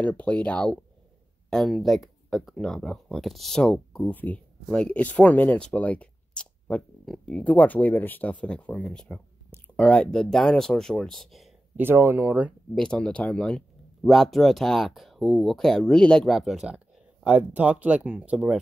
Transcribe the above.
Played out, and like nah, bro, like it's so goofy. Like it's 4 minutes, but like you could watch way better stuff in like 4 minutes, bro. All right, the dinosaur shorts. These are all in order based on the timeline. Raptor Attack. Ooh, okay, I really like Raptor Attack. I've talked to like some of my